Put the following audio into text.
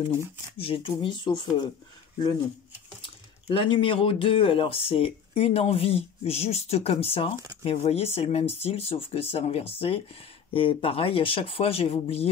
Nom. J'ai tout mis sauf le nom. La numéro 2, alors c'est une envie juste comme ça. Mais vous voyez, c'est le même style, sauf que c'est inversé. Et pareil, à chaque fois, j'ai oublié.